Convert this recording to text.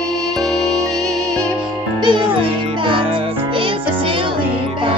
Billy Bat is a silly bat.